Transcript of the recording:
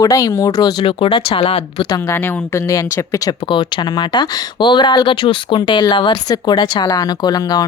కూడా ఈ 3 రోజులు కూడా చాలా అద్భుతంగానే ఉంటుంది అని చెప్పి చెప్పుకోవచ్చు అనమాట. ఓవరాల్గా చూసుకుంటే లవర్స్ కూడా చాలా అనుకూలంగా.